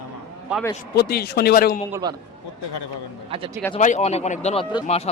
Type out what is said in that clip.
পাবে প্রতি শনিবার এবং মঙ্গলবার। প্রত্যেক হাটে পাবেন ভাই। আচ্ছা ঠিক আছে ভাই, অনেক অনেক ধন্যবাদ। মাশাআল্লাহ।